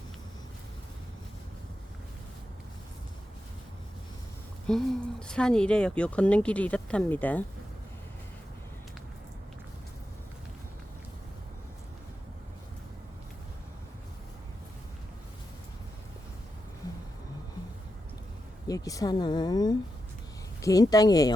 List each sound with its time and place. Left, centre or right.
4.7 s speech: centre
18.7 s a woman's voice: centre